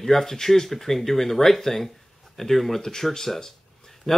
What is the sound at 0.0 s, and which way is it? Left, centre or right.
Speech, centre.